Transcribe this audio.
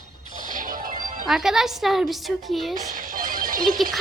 Arkadaşlar, biz çok iyiyiz. Dedik ki.